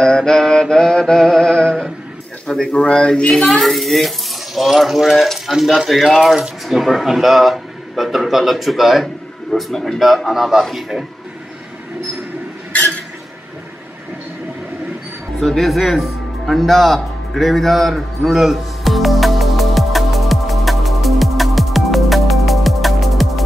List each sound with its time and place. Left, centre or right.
0.0 s mantra: centre
2.4 s a man's voice: centre
3.3 s a man's voice: centre
15.4 s music: centre